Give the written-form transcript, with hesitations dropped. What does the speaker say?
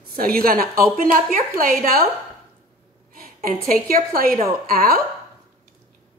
So you're gonna open up your Play-Doh and take your Play-Doh out.